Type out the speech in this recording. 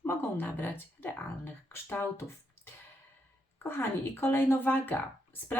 Mogą nabrać realnych kształtów. Kochani, i kolejno waga.